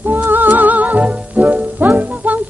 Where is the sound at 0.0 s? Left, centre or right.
Right.